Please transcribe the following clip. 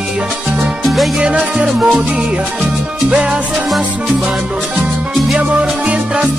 Me llenas de armonía, me haces más humano, mi amor mientras.